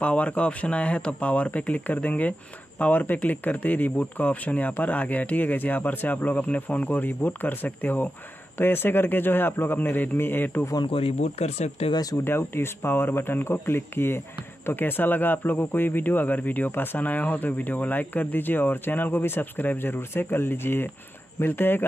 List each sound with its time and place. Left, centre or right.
0.0 s a man's voice: left
12.3 s a man's voice: left